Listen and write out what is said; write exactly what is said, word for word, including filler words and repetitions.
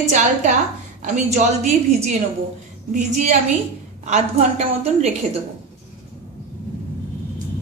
চালটা আমি জল দিয়ে ভিজিয়ে নেব। ভিজিয়ে আমি আধ ঘন্টা মতন রেখে দেবো।